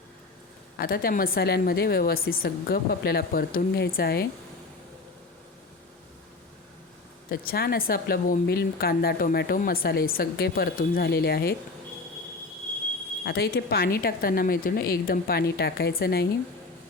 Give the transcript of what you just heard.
आता त्या मसाल्यांमध्ये व्यवस्थित सगळं आपल्याला परतून घ्यायचं आहे. तर छान असं आपलं बोंबील, कांदा, टोमॅटो, मसाले सगळे परतून झालेले आहेत. आता इथे पाणी टाकताना मैत्रिणी एकदम पाणी टाकायचं नाही.